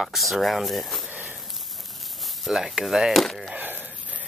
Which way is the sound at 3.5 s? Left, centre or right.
Right.